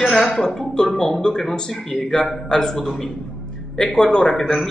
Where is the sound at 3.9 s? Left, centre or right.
Centre.